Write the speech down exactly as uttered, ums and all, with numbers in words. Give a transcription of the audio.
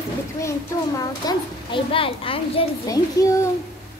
Between two mountains, Ebal and Gerizim. Thank you.